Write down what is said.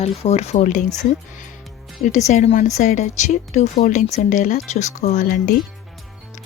4 foldings. ఇటు side మన side వచ్చి 2 ఫోల్డింగ్స్ ఉండేలా చూసుకోవాలండి.